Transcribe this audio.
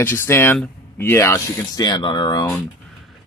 Can she stand? Yeah, she can stand on her own.